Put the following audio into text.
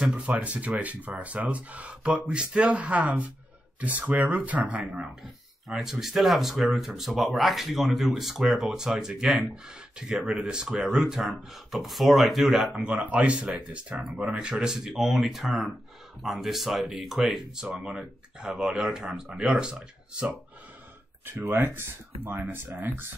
Simplify the situation for ourselves, but we still have the square root term hanging around. All right, so we still have a square root term. So what we're actually going to do is square both sides again to get rid of this square root term. But before I do that, I'm going to isolate this term. I'm going to make sure this is the only term on this side of the equation. So I'm going to have all the other terms on the other side. So 2x minus x.